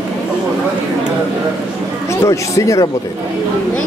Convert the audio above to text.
Что, часы не работают?